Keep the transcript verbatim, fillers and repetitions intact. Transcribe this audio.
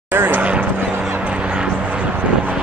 Area.